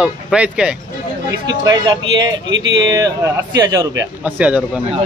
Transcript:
Price क्या है? इसकी प्राइस आती है 80,000 रुपया। 80,000 रुपये में।